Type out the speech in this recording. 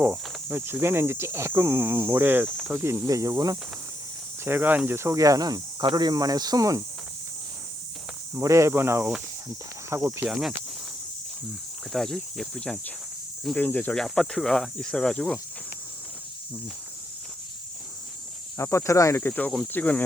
주변에 이제 조금 모래턱이 있는데, 요거는 제가 이제 소개하는 가로림만의 숨은 모래해변하고 비하면 그다지 예쁘지 않죠. 근데 이제 저기 아파트가 있어 가지고 아파트랑 이렇게 조금 찍으면.